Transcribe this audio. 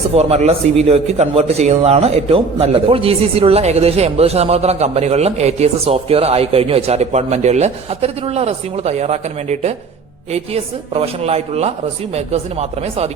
ഫോർമാറ്റുള്ള സിവിയിലേക്ക് convert ചെയ്യുന്നതാണ് ഏറ്റവും നല്ലത്. ഇപ്പോൾ ജിസിസിയിലുള്ള ഏകദേശം 80 ശതമാനത്തോളം കമ്പനികളിലും എടിഎസ് സോഫ്റ്റ്വെയർ ആയി കഴിഞ്ഞു എച്ച്ആർ ഡിപ്പാർട്ട്മെന്റുകളിൽ. അത്തരത്തിലുള്ള റെസ്യൂമുകൾ തയ്യാറാക്കാൻ വേണ്ടിയിട്ട് എടിഎസ് പ്രൊഫഷണൽ ആയിട്ടുള്ള റെസ്യൂം മേക്കേഴ്സിന് മാത്രമേ സാധിക്കൂ.